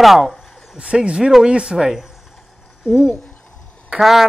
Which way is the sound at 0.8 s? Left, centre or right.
Right.